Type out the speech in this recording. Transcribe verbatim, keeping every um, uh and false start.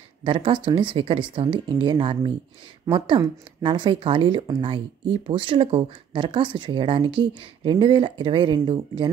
దరఖాస్తుల్ని స్వీకరిస్తోంది Indian army. మొత్తం నలభై ఖాళీలు ఉన్నాయి. ఈ పోస్టులకు దరఖాస్తు చేయడానికి రెండు వేల ఇరవై రెండు జనవరి.